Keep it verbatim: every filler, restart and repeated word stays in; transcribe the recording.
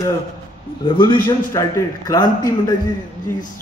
Revolution started. क्रांती म्हणटा जी जी.